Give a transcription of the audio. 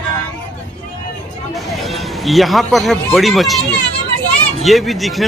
यहाँ पर है बड़ी मछली, ये भी दिखने।